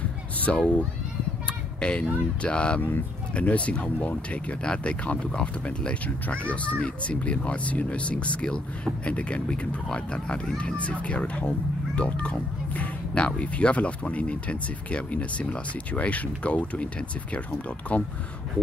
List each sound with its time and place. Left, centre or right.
0.6 s speech: left